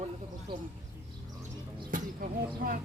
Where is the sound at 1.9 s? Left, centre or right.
Right.